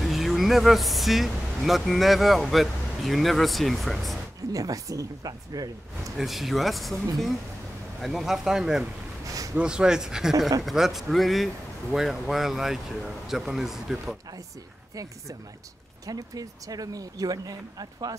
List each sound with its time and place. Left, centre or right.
0.0 s speech: centre
4.5 s speech: right
6.1 s a man's voice: centre
8.0 s a man's voice: centre
9.2 s a sound: right
9.6 s a man's voice: centre
16.1 s speech: right